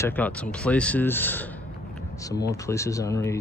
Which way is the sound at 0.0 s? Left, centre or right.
Centre.